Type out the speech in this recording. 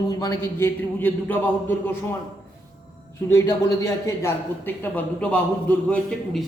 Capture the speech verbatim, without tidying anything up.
ত্রিভুজ মানে কি? যে ত্রিভুজের দুটো বাহুর দৈর্ঘ্য সমান। শুধু এটা বলে দেওয়া আছে, যার প্রত্যেকটা বা দুটো বাহুর দৈর্ঘ্য হচ্ছে কুড়ি।